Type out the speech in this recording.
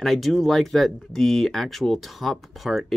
And I do like that the actual top part